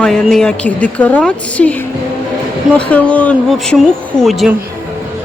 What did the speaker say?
Немає ніяких декорацій на Хеллоуін. В общем, уходим.